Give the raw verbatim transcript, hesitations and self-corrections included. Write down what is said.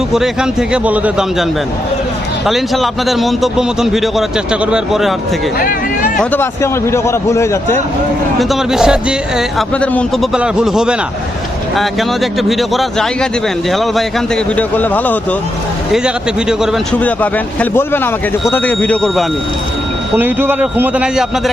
করে এখান থেকে বলদের দাম জানবেন। তাহলে ইনশাল্লাহ আপনাদের মন্তব্য মতন ভিডিও করার চেষ্টা করবো এর পরের হাট থেকে। হয়তো বা আজকে আমার ভিডিও করা ভুল হয়ে যাচ্ছে, কিন্তু আমার বিশ্বাস যে এ, আপনাদের মন্তব্য পেলার ভুল হবে না। আহ, কেন যে একটা ভিডিও করার জায়গা দিবেন যে হেলাল ভাই এখান থেকে ভিডিও করলে ভালো হতো, এই জায়গাতে ভিডিও করবেন, সুবিধা পাবেন। খালি বলবেন আমাকে যে কোথা থেকে ভিডিও করবো আমি। কোনো ইউটিউবারের ক্ষমতা নাই যে আপনাদের।